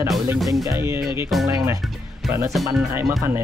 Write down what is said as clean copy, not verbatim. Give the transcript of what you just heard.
Đội lên trên cái con lăn này và nó sẽ banh hai má phanh này.